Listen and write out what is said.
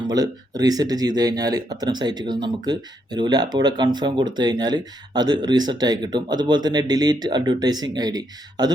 നമ്മൾ റീസെറ്റ് ചെയ്ത് കഴിഞ്ഞാൽ അത്തരം സൈറ്റുകൾ നമുക്ക് വരില്ല. അപ്പോൾ ഇവിടെ കൺഫേം കൊടുത്തു കഴിഞ്ഞാൽ അത് റീസെറ്റായി കിട്ടും. അതുപോലെ തന്നെ delete advertising ID, അതും.